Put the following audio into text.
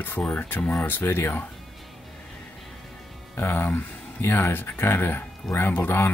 For tomorrow's video. Yeah, I kind of rambled on.